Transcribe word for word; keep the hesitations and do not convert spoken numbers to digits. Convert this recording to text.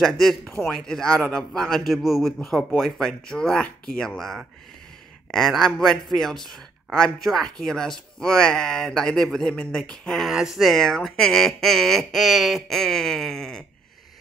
At this point is out on a rendezvous with her boyfriend Dracula. And I'm Renfield's, I'm Dracula's friend. I live with him in the castle.